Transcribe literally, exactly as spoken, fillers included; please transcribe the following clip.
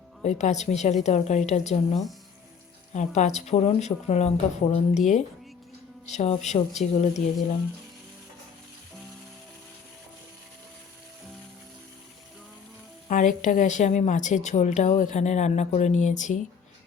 ওই পাঁচমিশালি তরকারিটার জন্য। আর পাঁচ ফোড়ন শুকনো লঙ্কা ফোড়ন দিয়ে সব সবজিগুলো দিয়ে দিলাম। আরেকটা গ্যাসে আমি মাছের ঝোলটাও এখানে রান্না করে নিয়েছি।